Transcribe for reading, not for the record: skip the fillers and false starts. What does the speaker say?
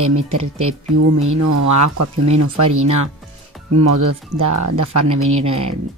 Metterete più o meno acqua, più o meno farina, in modo da farne venire.